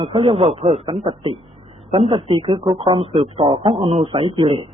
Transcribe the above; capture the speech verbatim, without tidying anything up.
เขาเรียกว่าเพิกสันตติ สันตติคือความสืบต่อของอนุสัยกิเลส